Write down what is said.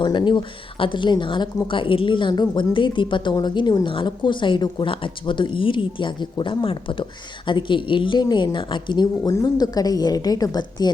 ನೀವು ಅದರಲ್ಲಿ ನಾಲ್ಕು ಮುಖ ಇರಲಿಲ್ಲ ಅಂದರೂ ಒಂದೇ ದೀಪ ತೊಗೊಂಡೋಗಿ ನೀವು ನಾಲ್ಕು ಸೈಡು ಕೂಡ ಹಚ್ಬೋದು. ಈ ರೀತಿಯಾಗಿ ಕೂಡ ಮಾಡ್ಬೋದು. ಅದಕ್ಕೆ ಎಳ್ಳೆಣ್ಣೆಯನ್ನು ಹಾಕಿ ನೀವು ಒಂದೊಂದು ಕಡೆ ಎರಡೆರಡು ಬತ್ತಿಯನ್ನು.